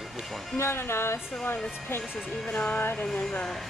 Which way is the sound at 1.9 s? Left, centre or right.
Left.